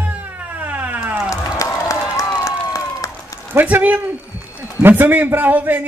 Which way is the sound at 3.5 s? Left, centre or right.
Right.